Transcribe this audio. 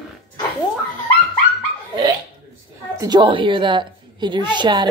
Did y'all hear that? He just shat.